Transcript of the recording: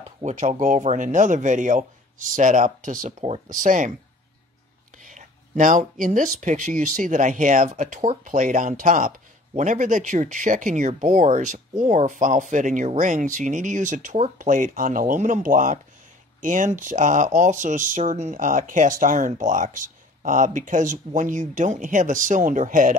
Which I'll go over in another video, set up to support the same. Now, in this picture, you see that I have a torque plate on top. Whenever that you're checking your bores or foul fitting your rings, you need to use a torque plate on an aluminum block and also certain cast iron blocks, because when you don't have a cylinder head